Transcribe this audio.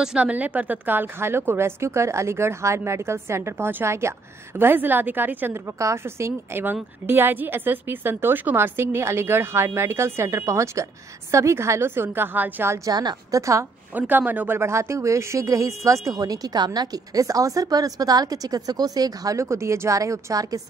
सूचना मिलने पर तत्काल घायलों को रेस्क्यू कर अलीगढ़ higher medical centre पहुंचाया गया। वहीं जिलाधिकारी चंद्रप्रकाश सिंह एवं डीआईजी एसएसपी संतोष कुमार सिंह ने अलीगढ़ higher medical centre पहुंचकर सभी घायलों से उनका हालचाल जाना तथा उनका मनोबल बढ़ाते हुए शीघ्र ही स्वस्थ होने की कामना की। इस अवसर पर अस्पताल के चिकित्सकों से घायलों को दिए जा रहे उपचार के